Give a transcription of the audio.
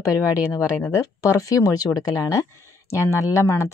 പരിപാടി എന്ന് പറയുന്നത് പെർഫ്യൂം ഒഴിച്ചു കൊടുക്കലാണ്. ഞാൻ നല്ല മണ.